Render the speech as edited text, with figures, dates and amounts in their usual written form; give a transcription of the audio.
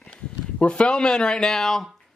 We're filming right now.